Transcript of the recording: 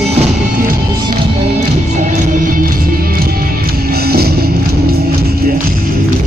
(no speech)